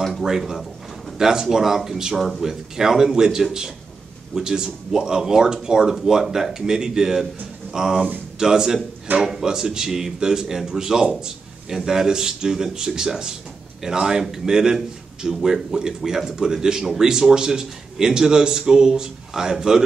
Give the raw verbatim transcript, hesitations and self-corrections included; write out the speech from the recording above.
On grade level. That's what I'm concerned with. Counting widgets, which is a large part of what that committee did, um, doesn't help us achieve those end results, and that is student success. And I am committed to where, if we have to put additional resources into those schools, I have voted.